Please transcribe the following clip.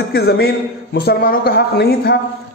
की ज़मीन मुसलमानों का हक नहीं था?